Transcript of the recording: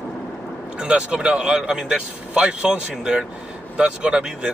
And that's coming out. I mean, there's 5 songs in there. That's gonna be the